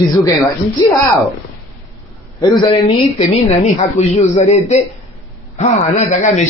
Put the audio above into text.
実現は違う。エルサレムに行ってみんなに拍手されて、ああ、あなたがメ